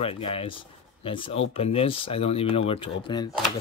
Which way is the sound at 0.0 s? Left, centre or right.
Centre.